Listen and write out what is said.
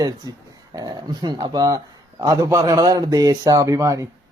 വിചാരിച്ച്. അപ്പൊ അത് പറയണതാണ് ദേശാഭിമാനി.